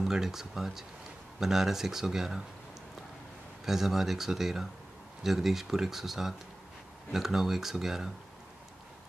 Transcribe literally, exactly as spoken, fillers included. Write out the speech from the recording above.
आजमगढ़ एक सौ पाँच, बनारस एक सौ ग्यारह, फैज़ाबाद एक सौ तेरह, जगदीशपुर एक सौ सात, लखनऊ एक सौ ग्यारह।